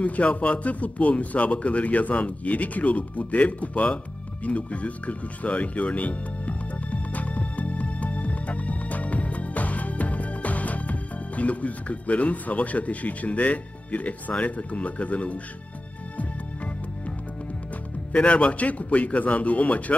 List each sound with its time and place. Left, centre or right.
0.0 s speech: left
18.1 s a man's voice: left